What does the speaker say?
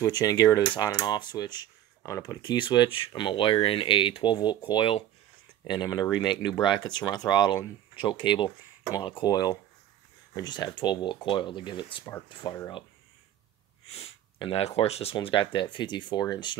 Switch in and get rid of this on and off switch. I'm going to put a key switch. I'm going to wire in a 12-volt coil, and I'm going to remake new brackets for my throttle and choke cable. I want a coil, and just have 12-volt coil to give it spark to fire up. And then, of course, this one's got that 54-inch.